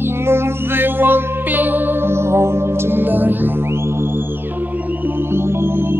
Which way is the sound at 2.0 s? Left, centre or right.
Right.